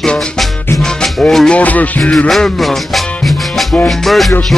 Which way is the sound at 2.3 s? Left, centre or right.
Centre.